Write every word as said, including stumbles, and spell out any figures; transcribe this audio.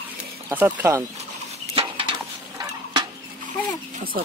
Asad Khan. Asad.